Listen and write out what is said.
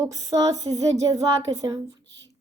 Yoksa size ceza keserim.